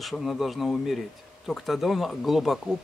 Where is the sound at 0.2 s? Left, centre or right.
Centre.